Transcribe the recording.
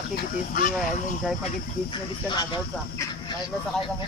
Activities, di where and enjoy pag kids na biskan adults ah. Kahit nasakay ka mo.